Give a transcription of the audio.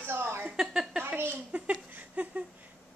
Are. I mean.